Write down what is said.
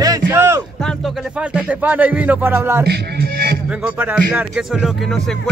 Tanto que le falta a este pana y vino para hablar. Vengo para hablar, que eso es lo que no se cuenta.